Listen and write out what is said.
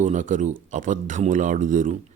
నకరు అబద్ధములాడుదురు.